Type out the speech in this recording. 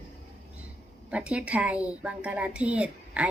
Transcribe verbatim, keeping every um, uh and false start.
ประเทศไทย บังกลาเทศ ไอ